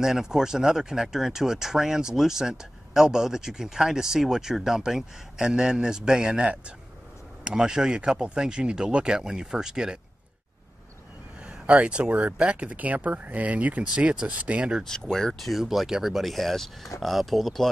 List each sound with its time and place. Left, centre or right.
0.0 s speech: centre
11.4 s speech: centre
14.9 s speech: centre